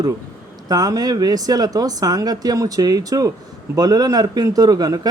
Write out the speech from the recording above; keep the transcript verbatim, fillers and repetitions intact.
తామే వేశ్యలతో సాంగత్యము చేయుచు బలుల నర్పింతురు గనుక.